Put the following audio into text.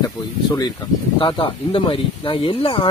போய் சொல்லியிருக்கான், தாத்தா இந்த மாதிரி நான் எல்லா